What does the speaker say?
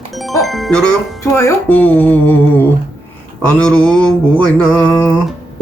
열어요? 좋아요? 오, 안으로 뭐가 있나?